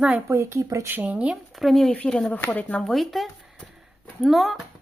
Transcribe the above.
Знаю, по якій причині. В прямій ефірі не виходить нам вийти. Но.